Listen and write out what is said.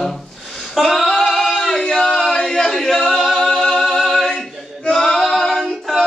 Ai, ai, ai, ai, canta.